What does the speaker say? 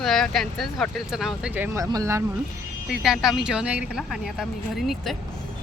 त्यांचंच हॉटेलचं नाव होतं जय मल्हार म्हणून. तर इथे आता आम्ही जेवण वगैरे केलं आणि आता आम्ही घरी निघतोय.